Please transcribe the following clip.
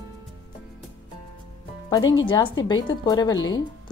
ಪದೆಂಗಿ ಜಾಸ್ತಿ ಬೇಯ್ತದ ಪೋರೆವಲ್ಲಿ.